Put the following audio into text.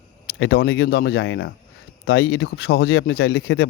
এটা অনেকে কিন্তু আমরা জানি না। তাই এটি খুব সহজেই আপনি চাইলে খেতে।